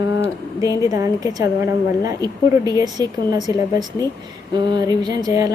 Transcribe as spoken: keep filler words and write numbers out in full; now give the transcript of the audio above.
దేనిది దానికే చదవడం వల్ల ఇప్పుడు డిఎస్సికి ఉన్న సిలబస్ని రివిజన్ చేయాలి.